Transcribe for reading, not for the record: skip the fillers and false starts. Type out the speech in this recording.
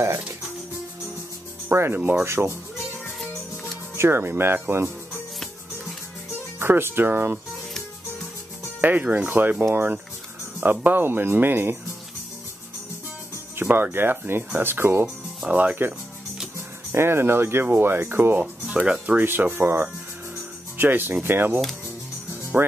Back. Brandon Marshall, Jeremy Maclin, Chris Durham, Adrian Clayborn, a Bowman Mini, Jabbar Gaffney, that's cool, I like it. And another giveaway, cool. So I got three so far. Jason Campbell,